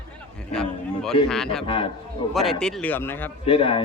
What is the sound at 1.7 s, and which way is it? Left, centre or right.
Speech, left.